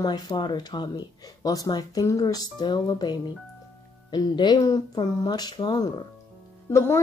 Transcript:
My father taught me, whilst my fingers still obey me, and they won't for much longer. The more.